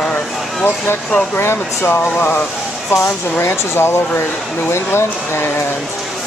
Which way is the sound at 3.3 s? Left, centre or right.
Left.